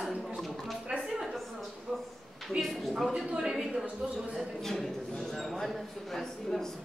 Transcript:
Чтобы у нас красиво это было, чтобы аудитория видела, что же вы все-таки. Нормально, все красиво.